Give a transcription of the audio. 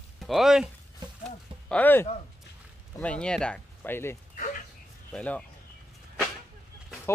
เฮ้ย ไป ทำไมแง่ดาก ไปเลย ไปแล้ว